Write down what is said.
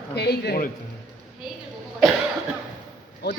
베이글. 베이글 먹어봤어요. 어디?